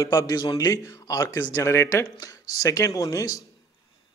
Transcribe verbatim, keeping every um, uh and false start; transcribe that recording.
Help of this only arc is generated. Second one is.